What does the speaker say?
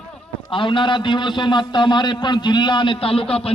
આવનારા દિવસોમાં તમારે પણ જિલ્લા અને તાલુકા.